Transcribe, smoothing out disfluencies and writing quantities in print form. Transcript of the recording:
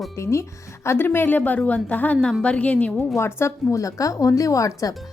ಕೊಟ್ಟಿನಿ. ಅದ್ರ ಮೇಲೆ ಬರುವಂತಹ ನಂಬರ್ಗೆ ನೀವು ವಾಟ್ಸಪ್ ಮೂಲಕ, ಓನ್ಲಿ ವಾಟ್ಸಪ್.